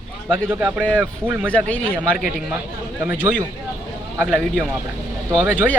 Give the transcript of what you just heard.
બાકી જો કે આપણે ફૂલ મજા કરી છે માર્કેટિંગમાં, તમે જોયું આગલા વિડીયોમાં આપણે. તો હવે જોઈએ.